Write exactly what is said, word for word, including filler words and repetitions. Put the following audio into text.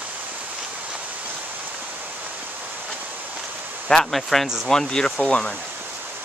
That, my friends, is one beautiful woman.